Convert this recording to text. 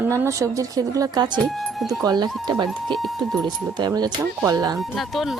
অন্যান্য সবজির ক্ষেতগুলো কাছেই, কিন্তু করলা ক্ষেতটা বাড়ি থেকে একটু দূরে ছিল, তাই আমরা যাচ্ছিলাম করলা আনতে। না তোর।